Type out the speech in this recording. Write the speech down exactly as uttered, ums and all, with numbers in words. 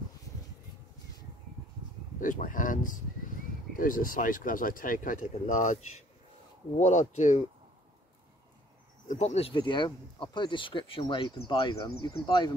There's my hands. There's the size gloves I take. I take a large. What I'll do, at the bottom of this video, I'll put a description where you can buy them. You can buy them.